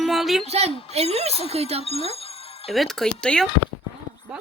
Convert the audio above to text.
Alayım. Sen emin misin kayıt yaptığına? Evet, kayıttayım.